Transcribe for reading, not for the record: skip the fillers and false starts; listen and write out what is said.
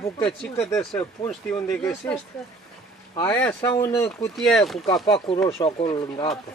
Bucățică de săpun, știi unde găsești? Aia sau în cutia aia cu capacul roșu acolo lângă apă.